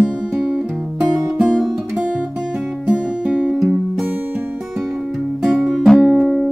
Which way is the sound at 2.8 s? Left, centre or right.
Centre.